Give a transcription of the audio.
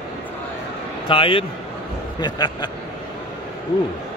Tired? Ooh.